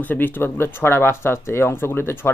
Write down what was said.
বৃষ্টিপাতগুলো ছড়াবে আস্তে আস্তে, এই অংশগুলিতে ছড়াবে।